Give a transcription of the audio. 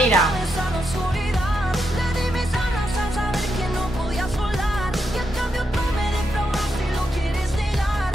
Mira.